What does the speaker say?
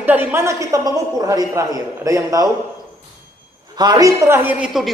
Dari mana kita mengukur hari terakhir? Ada yang tahu? Hari terakhir itu.